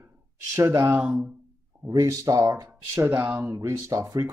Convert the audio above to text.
Shut down, restart, shut down, restart.